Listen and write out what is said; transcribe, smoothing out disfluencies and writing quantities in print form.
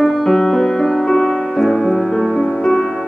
(no speech)